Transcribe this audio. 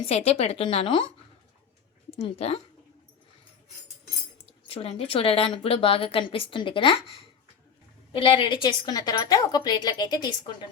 అయితే పెడుతున్నాను. ఇంకా చూడండి, చూడడానికి కూడా బాగా కనిపిస్తుంది కదా. ఇలా రెడీ చేసుకున్న తర్వాత ఒక ప్లేట్లోకి అయితే తీసుకుంటున్నాను.